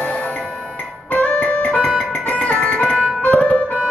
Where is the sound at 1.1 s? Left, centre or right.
Left.